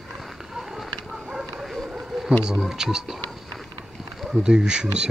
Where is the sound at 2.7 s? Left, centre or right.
Centre.